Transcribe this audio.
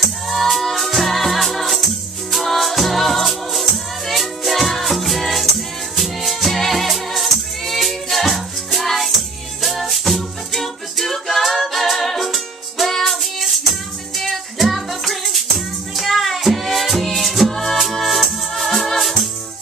Around all over this town and dancing every girl like he's a super duper duper girl. Well, he's not the Duke, not the prince, not the guy anymore.